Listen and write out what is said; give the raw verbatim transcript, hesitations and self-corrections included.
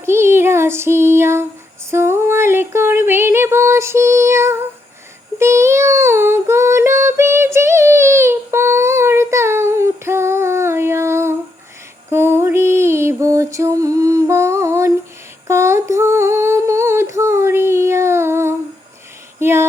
কি আসিয়া সোয়াল করবেন বসিয়া, দিও গো নবীজি পর্দা উঠায়া, করিব চুম্বন কদম ধরিয়া। ইয়া।